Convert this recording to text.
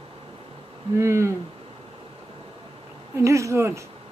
It is good.